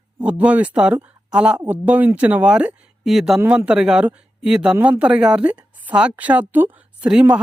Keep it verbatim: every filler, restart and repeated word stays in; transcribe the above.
ఉద్భవిస్తారు. అలా ఉద్భవించిన వారే ఈ ధన్వంతరి గారు. ఈ ధన్వంతరి గారిని సాక్షాత్తు శ్రీ మహా.